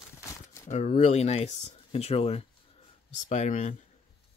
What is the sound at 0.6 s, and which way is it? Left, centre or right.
Speech, left.